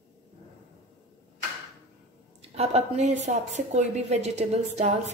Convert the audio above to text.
आप अपने हिसाब से कोई भी वेजिटेबल्स डाल।